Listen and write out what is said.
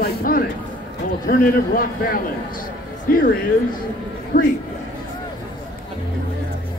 Iconic alternative rock ballads. Here is Creep.